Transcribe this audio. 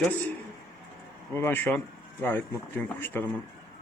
Ama ben şu an gayet mutluyum kuşlarımın.